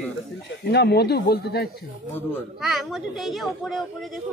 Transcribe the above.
না, মধু বলতে চাইছি। হ্যাঁ, মধু তো এই যে ওপরে ওপরে দেখুন।